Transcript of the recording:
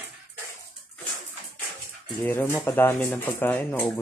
Biro mo, kadami ng pagkain, naubos.